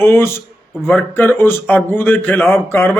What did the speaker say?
اس ورکر، اس آگو دے خلاف کارروائی۔